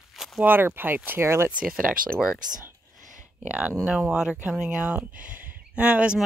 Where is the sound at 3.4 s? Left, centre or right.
Right.